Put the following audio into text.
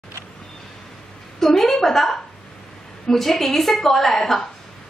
तुम्हें नहीं पता, मुझे टीवी से कॉल आया था।